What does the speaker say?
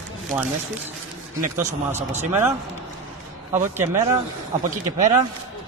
Ο Ανέστης είναι εκτός ομάδας από σήμερα. Από εκεί και πέρα.